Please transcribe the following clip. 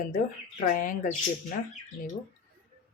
ಒಂದು ಟ್ರಯಾಂಗಲ್ ಶೇಪ್ನ ನೀವು.